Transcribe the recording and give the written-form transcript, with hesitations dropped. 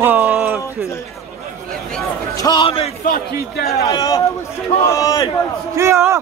Calm it fucking down! Bye. Yeah.